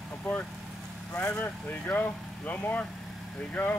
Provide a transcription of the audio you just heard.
Come forward. Driver, there you go. A little more. There you go.